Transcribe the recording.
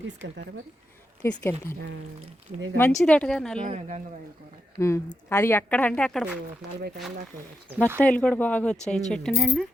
తీసుకెళ్తారా మరి? తీసుకెళ్తాను. ఇదే. మంచిదటగా నల్ల. గంగవాయల కూర. అది ఎక్కడ అంటే అక్కడ. 40 కాయల దాకా వచ్చాయి. బత్తాయిలు కూడా బాగా వచ్చాయి చెట్టు నిండా.